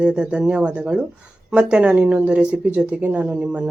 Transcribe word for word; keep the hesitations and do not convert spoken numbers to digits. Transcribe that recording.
ಧನ್ಯವಾದಗಳು. ಮತ್ತು ನಾನು ಇನ್ನೊಂದು ರೆಸಿಪಿ ಜೊತೆಗೆ ನಾನು ನಿಮ್ಮನ್ನು.